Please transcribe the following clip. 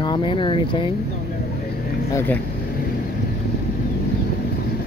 Comment or anything? No, I'm okay. Okay.